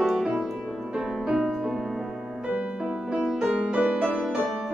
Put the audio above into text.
(no speech)